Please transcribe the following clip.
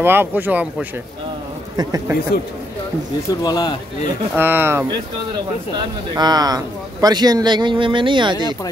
आप खुश हो, हम खुश हैं। बीसुट वाला ये। हाँ, पर्शियन लैंग्वेज में नहीं आती।